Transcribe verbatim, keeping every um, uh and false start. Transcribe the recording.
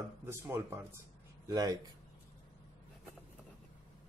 The small parts, like.